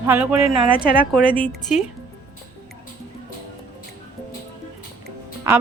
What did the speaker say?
ভালো করে নাড়াচাড়া করে দিচ্ছি।